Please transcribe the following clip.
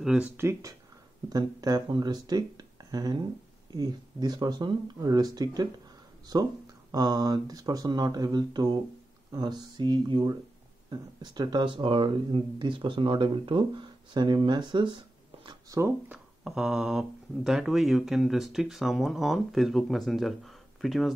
Restrict, then tap on restrict, and if this person restricted, so this person not able to see your status, or this person not able to send you message. So that way you can restrict someone on Facebook Messenger. Pretty much.